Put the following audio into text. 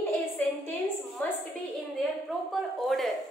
A sentence must be in their proper order.